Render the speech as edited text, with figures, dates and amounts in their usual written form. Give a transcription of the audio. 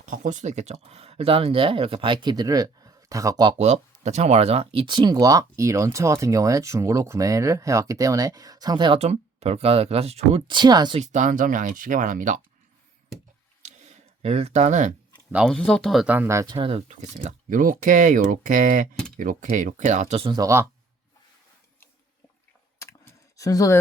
바꿀 수도 있겠죠. 일단은 이제 이렇게 바이키드를 다 갖고 왔고요. 일단 참고 말하자면 이 친구와 이 런처 같은 경우에 중고로 구매를 해왔기 때문에 상태가 좀 별로 그다지 좋지 않을 수 있다는 점 양해해 주시기 바랍니다. 일단은 나온 순서부터 일단 날 차려도 두겠습니다. 요렇게 요렇게 요렇게 이렇게 나왔죠, 순서가. 순서대로.